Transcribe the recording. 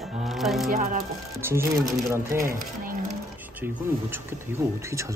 전시하라고. 진심인 분들한테. 네. 진짜 이거는 못 찾겠다. 이거 어떻게 찾아?